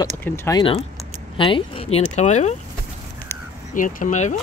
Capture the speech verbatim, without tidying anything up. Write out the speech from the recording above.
Got the container. Hey, you gonna come over? You gonna come over?